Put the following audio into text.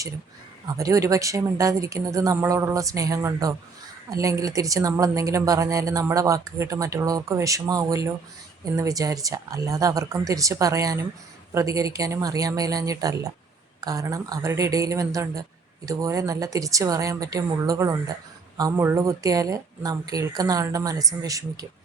അവർ ഒരുപക്ഷെ മിണ്ടാതിരിക്കുന്നത് നമ്മളോടുള്ള സ്നേഹം കൊണ്ടോ അല്ലെങ്കിൽ തിരിച്ച് നമ്മളെന്തെങ്കിലും പറഞ്ഞാൽ നമ്മുടെ വാക്ക് കേട്ട് മറ്റുള്ളവർക്ക് വിഷമമാവുമല്ലോ എന്ന് വിചാരിച്ചാണ്. അല്ലാതെ അവർക്കും തിരിച്ച് പറയാനും പ്രതികരിക്കാനും അറിയാൻ മേലാഞ്ഞിട്ടല്ല. കാരണം അവരുടെ ഇടയിലും എന്തുണ്ട്, ഇതുപോലെ നല്ല തിരിച്ച് പറയാൻ പറ്റിയ മുള്ളുകളുണ്ട്. ആ മുള്ള് കുത്തിയാൽ നാം കേൾക്കുന്ന ആളുടെ മനസ്സും വിഷമിക്കും.